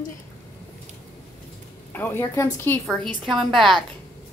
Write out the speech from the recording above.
Oh, here comes Keefer. He's coming back.